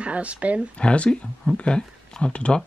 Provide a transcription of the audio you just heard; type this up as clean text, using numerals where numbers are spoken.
Has been. Has he? Okay. I'll have to talk.